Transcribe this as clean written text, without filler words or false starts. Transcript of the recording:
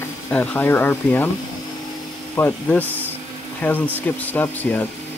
at higher RPM, but this hasn't skipped steps yet.